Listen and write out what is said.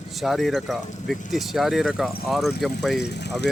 వ్యక్తి శారీరక ఆరోగ్యంపై.